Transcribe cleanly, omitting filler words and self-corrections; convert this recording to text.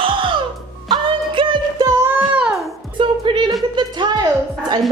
Ang ganda! So pretty. Look at the tiles. I